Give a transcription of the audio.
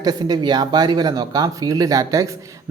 ലാറ്റക്സിന്റെ വ്യാപാരി വില നോക്കാം. Field latex.